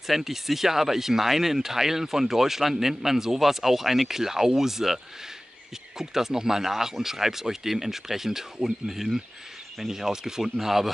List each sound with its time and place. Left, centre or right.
0.0 s speech: centre